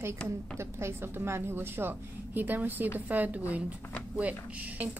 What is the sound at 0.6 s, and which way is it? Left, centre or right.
A woman's voice, right.